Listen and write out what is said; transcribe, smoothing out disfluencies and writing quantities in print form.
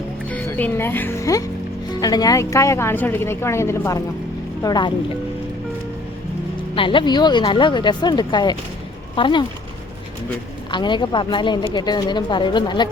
പിന്നെ അല്ല, ഞാൻ ഇക്കായ കാണിച്ചുകൊണ്ടിരിക്കുന്നത്. ഇക്ക വേണമെങ്കിൽ എന്തെങ്കിലും പറഞ്ഞോ. ഇപ്പോൾ ഇവിടെ ആരുമില്ല. നല്ല വ്യൂ, നല്ല രസമുണ്ട് ഇക്കായ. പറഞ്ഞോ. അങ്ങനെയൊക്കെ പറഞ്ഞാലേ എന്റെ കെട്ടിയവൻ എന്തെങ്കിലും പറയുള്ളൂ. നല്ല.